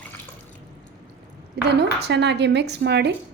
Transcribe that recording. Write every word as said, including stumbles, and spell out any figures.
ಇದನ್ನು ಚೆನ್ನಾಗಿ ಮಿಕ್ಸ್ ಮಾಡಿ.